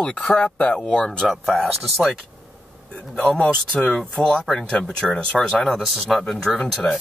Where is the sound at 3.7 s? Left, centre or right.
Centre.